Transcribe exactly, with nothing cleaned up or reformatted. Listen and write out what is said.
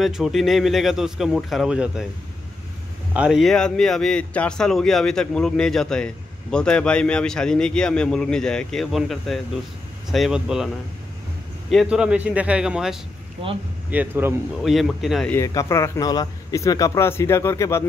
छुट्टी नहीं मिलेगा तो उसका मूड ख़राब हो जाता है। और ये आदमी अभी चार साल हो गया, अभी तक मुल्क नहीं जाता है। बोलता है भाई मैं अभी शादी नहीं किया, मैं मुल्क नहीं जाया। क्या बंद करता है दोस्त, सही बात बोला ना। ये थोड़ा मशीन दिखाएगा महेश, कौन? ये थोड़ा ये मक्की ना, ये कपड़ा रखना वाला, इसमें कपड़ा सीधा करके बाद में।